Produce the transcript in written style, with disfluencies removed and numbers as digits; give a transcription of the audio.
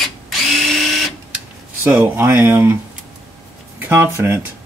So I am confident.